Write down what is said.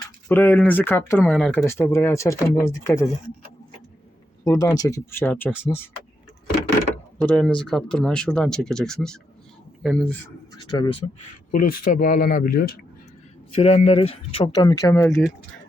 Buraya elinizi kaptırmayın arkadaşlar. Burayı açarken biraz dikkat edin. Buradan çekip şey yapacaksınız. Buraya elinizi kaptırmayın. Şuradan çekeceksiniz. Elinizi sıkıştırabiliyorsunuz. Bluetooth'a bağlanabiliyor. Frenleri çok da mükemmel değil.